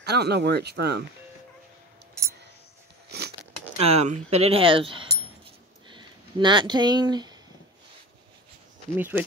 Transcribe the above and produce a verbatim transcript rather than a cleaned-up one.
I don't know where it's from. Um, but it has nineteen. Let me switch.